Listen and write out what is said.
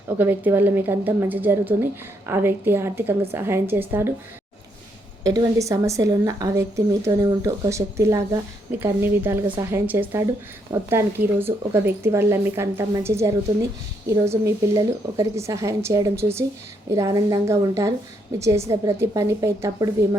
ఒక వ్యక్తి వల్ల మీకు అంత మంచి జరుగుతుంది. ఆ వ్యక్తి ఆర్థికంగా సహాయం చేస్తాడు. ఎటువంటి సమస్యలున్నా ఆ వ్యక్తి మీతోనే ఉంటూ ఒక శక్తిలాగా మీకు అన్ని విధాలుగా సహాయం చేస్తాడు. మొత్తానికి ఈరోజు ఒక వ్యక్తి వల్ల మీకు అంత మంచి జరుగుతుంది. ఈరోజు మీ పిల్లలు ఒకరికి సహాయం చేయడం చూసి మీరు ఆనందంగా ఉంటారు. మీరు చేసిన ప్రతి పనిపై తప్పుడు విమర్శ.